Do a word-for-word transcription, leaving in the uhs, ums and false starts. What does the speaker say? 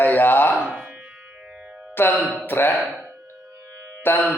யா தந்திர.